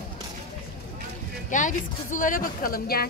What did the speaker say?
Gel biz kuzulara bakalım gel.